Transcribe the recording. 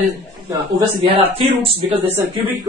Obviously there are three roots because this is a cubic.